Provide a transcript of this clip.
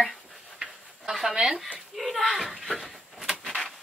I'll come in. You're not.